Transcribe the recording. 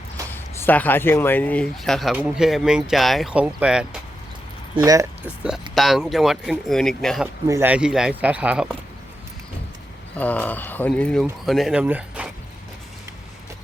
สาขาเชียงใหม่นี่สาขากรุงเทพเมงจ่ายของแปด และ ต่างจังหวัดอื่นๆอีกนะครับ มีหลายที่หลายสาขาครับ วันนี้ลุงขอแนะนำนะ